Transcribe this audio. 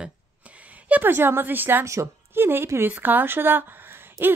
Yapacağımız işlem şu. Yine ipimiz karşıda.